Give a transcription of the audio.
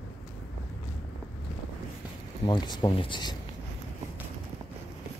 Могу вспомнить.